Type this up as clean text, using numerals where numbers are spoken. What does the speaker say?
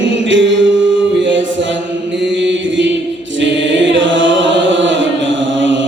ദിവ്യ സന്നിധി ചേരാനായി.